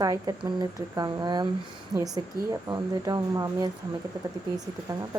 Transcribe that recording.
காய் கட் பண்ணிட்டுருக்காங்க இசக்கி. அப்போ வந்துட்டு அவங்க மாமியார் சமைக்கிறதை பற்றி பேசிகிட்டு இருக்காங்க. அப்போ.